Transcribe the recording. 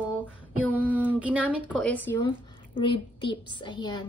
Yung ginamit ko is yung rib tips. Ayan.